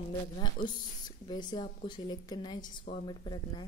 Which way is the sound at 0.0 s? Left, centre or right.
Centre.